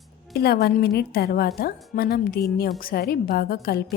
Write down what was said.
ఇలా 1 మినిట్ తర్వాత మనం దీన్ని ఒకసారి బాగా కలిపి.